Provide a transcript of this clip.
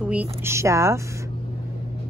Sweet Chef.